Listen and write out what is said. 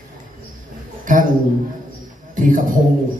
ท่าน ทีขพงศ์